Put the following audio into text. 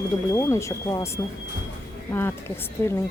Дубльоночок класних, таких стильненьких.